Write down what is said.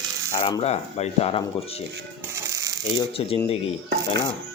আর আমরা বাড়িতে আরাম করছি। এই হচ্ছে জিন্দেগি, তাই না?